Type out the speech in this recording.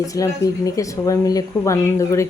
গেছিলাম পিকনিকে, সবাই মিলে খুব আনন্দ করে।